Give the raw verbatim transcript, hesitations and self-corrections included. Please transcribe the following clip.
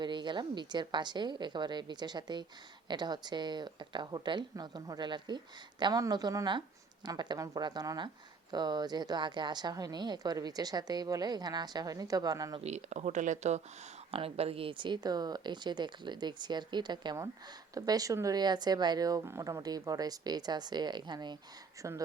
বেরিয়ে গেলাম বিচের পাশে, একেবারে বিচের সাথেই এটা হচ্ছে একটা হোটেল, নতুন হোটেল আর কি। তেমন নতুনও না, আবার তেমন পুরাতনও না। তো যেহেতু আগে আসা হয়নি, একেবারে বিচের সাথেই বলে এখানে আসা হয়নি। তবে অন্যান্য হোটেলে তো অনেকবার গিয়েছি, তো এসে দেখছি আর কি এটা কেমন। তো বেশ সুন্দরই আছে, বাইরেও মোটামুটি বড় স্পেস আছে এখানে সুন্দর।